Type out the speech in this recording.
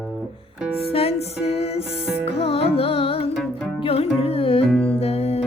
Sensiz kalan gönlümde.